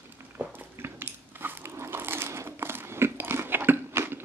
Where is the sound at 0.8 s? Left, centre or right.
Right.